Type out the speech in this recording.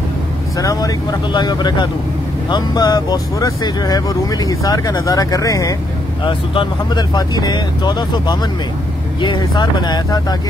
अस्सलाम वालेकुम वरहमतुल्लाहि वबरकातुहू। हम बॉस्फोरस से जो है वो रूमेली हिसार का नज़ारा कर रहे हैं। सुल्तान मोहम्मद अल फातिह ने 1452 में ये हिसार बनाया था ताकि।